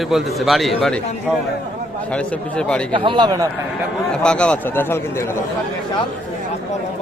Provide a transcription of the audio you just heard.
বলতেছে বাড়ি বাড়ি 24.5-এর বাড়ি কিন্তু। পাকা বাচ্চা দেশাল কিন্তু এগুলো।